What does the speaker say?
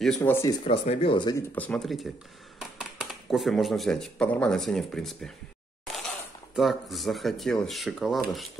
Если у вас есть красное и белое, зайдите, посмотрите. Кофе можно взять по нормальной цене, в принципе. Так захотелось шоколада, что